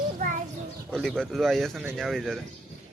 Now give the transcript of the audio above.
ઓલી બાજુ જો આ છે ને, અહીંયા આવી જતા.